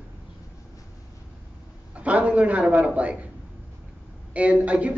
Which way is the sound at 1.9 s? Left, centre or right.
Centre.